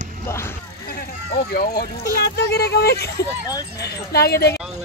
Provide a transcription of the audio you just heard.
Okay, oh, Pilato gid kami. Lagi.